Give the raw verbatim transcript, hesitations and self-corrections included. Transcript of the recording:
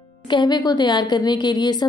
कहवे को तैयार करने के लिए सब।